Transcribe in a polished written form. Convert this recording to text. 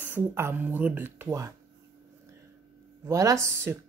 Fou amoureux de toi. Voilà ce